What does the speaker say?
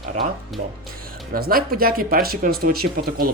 Рано. На знак подяки перші користувачі протоколу.